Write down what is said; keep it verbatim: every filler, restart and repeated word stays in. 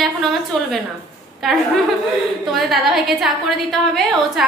এখন আমার চলবে না, কারণ তোমাদের দাদাভাইকে চা করে দিতে হবে, ও চা।